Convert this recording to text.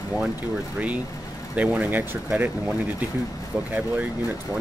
1, 2, or 3, they wanting extra credit and wanting to do vocabulary units 1,